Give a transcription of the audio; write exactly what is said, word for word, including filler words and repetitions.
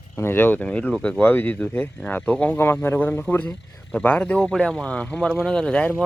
અને જાઓ તમે, એટલું કંઈક વાવી દીધું છે. અને આ તો કોણ કામ હાથમાં તમને ખબર છે? તો બહાર દેવો પડે આમાં. અમારે મને જાહેરમાં.